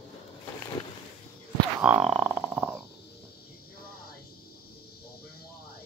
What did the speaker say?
Keep your eyes open wide.